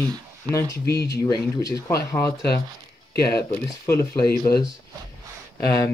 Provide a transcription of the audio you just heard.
90 VG range, which is quite hard to get, but it's full of flavours.